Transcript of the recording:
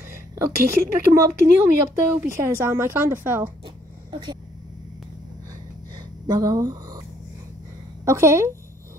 Okay, can you pick him up? Can you help me up though? Because I kind of fell. Okay. Now go. Okay.